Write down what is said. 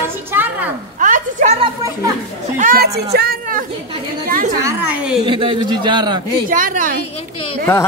Chicharra. Ah, chicharra, pues. Ah, chicharra. ¿Quién está haciendo chicharra, eh? ¿Quién está haciendo chicharra? Chicharra.